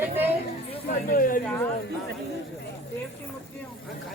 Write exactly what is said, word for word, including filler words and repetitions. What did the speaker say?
Safety முக்கியம்.